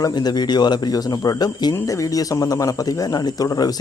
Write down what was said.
இந்த வீடியோவால் பிரயோசனப்படட்டும். இந்த வீடியோ சம்பந்தமான பதிவை நான் இத்துடன்.